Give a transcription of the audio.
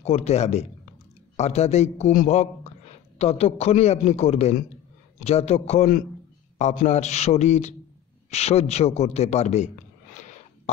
করতে হবে। অর্থাৎ এই কুম্ভক ততক্ষণই আপনি করবেন যতক্ষণ আপনার শরীর সহ্য করতে পারবে।